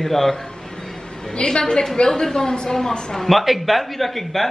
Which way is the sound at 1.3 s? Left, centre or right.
Left.